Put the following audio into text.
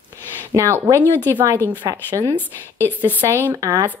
Now, when you're dividing fractions, it's the same as